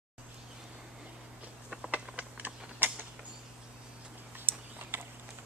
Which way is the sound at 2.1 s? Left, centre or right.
Right.